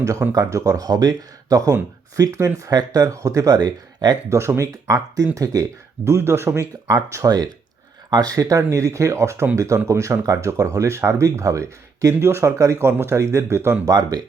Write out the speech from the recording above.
যখন কার্যকর হবে তখন ফিটমেন্ট ফ্যাক্টর হতে পারে 1.83 থেকে 2.86-এর। আর সেটার নিরিখে অষ্টম বেতন কমিশন কার্যকর হলে সার্বিকভাবে কেন্দ্রীয় সরকারি কর্মচারীদের বেতন বাড়বে।